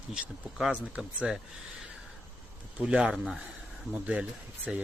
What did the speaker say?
Технічним показникам. Це популярна модель, це.